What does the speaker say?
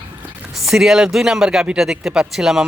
সিরিয়ালের 2 নাম্বার গাভীটা দেখতে পাচ্ছিলাম।